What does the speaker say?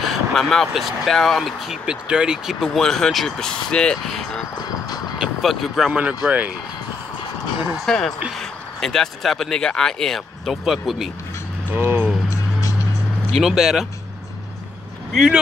My mouth is foul. I'ma keep it dirty, keep it 100%. And fuck your grandma in the grave. And that's the type of nigga I am. Don't fuck with me. Oh. You know better. You know.